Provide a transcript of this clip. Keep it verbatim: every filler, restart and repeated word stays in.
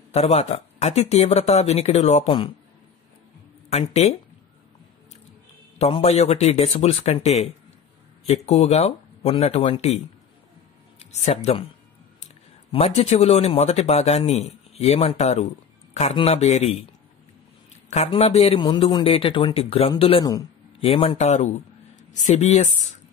తర్వాత అతి తీవ్రత వినికిడి లోపం అంటే తొంభై ఒకటి డెసిబుల్స్ కంటే ఎక్కువగా ఉన్నటువంటి శబ్దం. మధ్య చెవిలోని మొదటి భాగాన్ని ఏమంటారు? కర్ణబేరి. కర్ణబేరి ముందు ఉండేటటువంటి గ్రంథులను ఏమంటారు? సెబియస్.